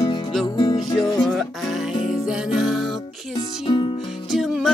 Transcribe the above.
Close your eyes and I'll kiss you. Tomorrow.